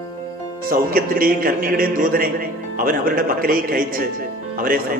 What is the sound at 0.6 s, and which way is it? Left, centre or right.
A man's voice, right.